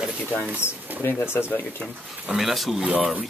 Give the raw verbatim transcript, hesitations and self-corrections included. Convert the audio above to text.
A few times. What do you think that says about your team? I mean, that's who we are. We